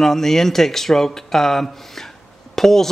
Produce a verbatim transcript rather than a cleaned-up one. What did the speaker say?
On the intake stroke, um, pulls.